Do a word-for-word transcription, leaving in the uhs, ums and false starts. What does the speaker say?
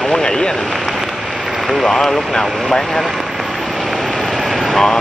Không có nghỉ rồi nè. Chú Gõ lúc nào cũng bán hết á. Họ.